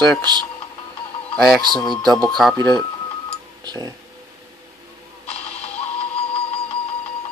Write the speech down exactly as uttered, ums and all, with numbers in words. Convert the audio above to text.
Six. I accidentally double copied it. See?